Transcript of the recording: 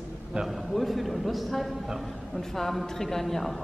Man sich wohlfühlt und Lust hat. Ja. Und Farben triggern ja auch.